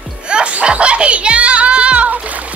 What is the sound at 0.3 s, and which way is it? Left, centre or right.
Music, right.